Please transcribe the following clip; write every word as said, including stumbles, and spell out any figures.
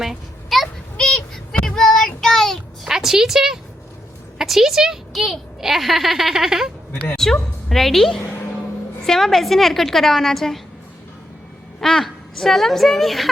આ છી છે, આ છી છે. શું રેડી? શેમાં બેસીને હેરકટ કરાવવાના છે? હા, સલમ છે.